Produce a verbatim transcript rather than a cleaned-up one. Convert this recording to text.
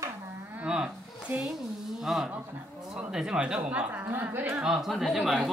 어. 제인이 어, 손 대지 말자고, 마. 맞아. 그래. 어, 손 대지 말고.